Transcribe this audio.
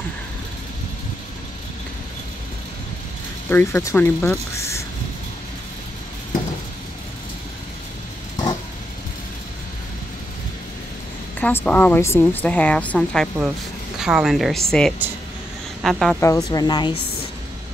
3 for 20 bucks. Costco always seems to have some type of colander set. I thought those were nice.